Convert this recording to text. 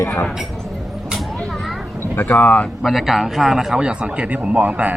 ครับ แล้วก็บรรยากาศข้างๆนะครับอยากสังเกตที่ผมบอกตั้งแต่